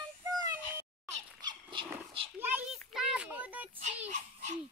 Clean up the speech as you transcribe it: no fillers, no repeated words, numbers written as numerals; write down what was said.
Я и там буду чистить.